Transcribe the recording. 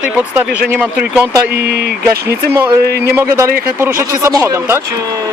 Tej podstawie, że nie mam trójkąta i gaśnicy, nie mogę dalej jechać, poruszać się samochodem, tak?